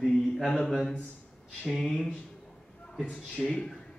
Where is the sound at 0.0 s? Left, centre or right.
Centre.